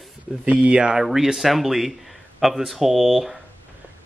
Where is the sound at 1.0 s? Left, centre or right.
Centre.